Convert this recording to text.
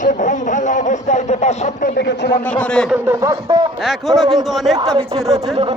ঘুম ভাঙা অবস্থায় যেটা স্বপ্ন দেখেছিলাম, স্বপ্ন কিন্তু বাস্তব। এখনো কিন্তু অনেকটা পিছিয়ে রয়েছে।